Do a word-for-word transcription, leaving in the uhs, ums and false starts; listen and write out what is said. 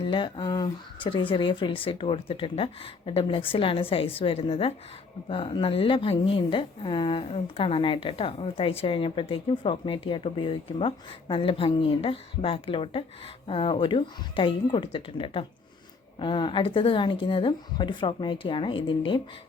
നല്ല ചെറിയ ചെറിയ ഫ്രിൽസ് ഇട്ട് കൊടുത്തിട്ടുണ്ട്. ഡബിൾ എക്സലാണ് സൈസ് വരുന്നത്. അപ്പോൾ നല്ല ഭംഗിയുണ്ട് കാണാനായിട്ട് കേട്ടോ. തയ്ച്ച് കഴിഞ്ഞപ്പോഴത്തേക്കും ഫ്രോക്ക് നൈറ്റിയായിട്ട് ഉപയോഗിക്കുമ്പോൾ നല്ല ഭംഗിയുണ്ട്. ബാക്കിലോട്ട് ഒരു ടൈയും കൊടുത്തിട്ടുണ്ട് കേട്ടോ. അടുത്തത് കാണിക്കുന്നതും ഒരു ഫ്രോക്ക് നൈറ്റിയാണ്. ഇതിന്റെയും.